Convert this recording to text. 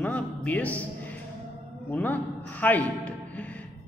Base Guna height.